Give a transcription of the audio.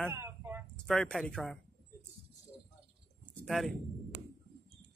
It's very petty crime. It's petty.